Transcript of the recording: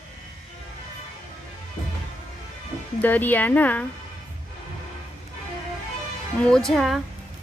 દરિયાના મોજા.